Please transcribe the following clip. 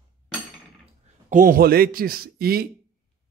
Com roletes e